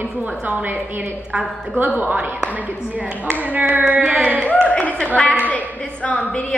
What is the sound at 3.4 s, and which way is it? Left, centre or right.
A woman's voice, right.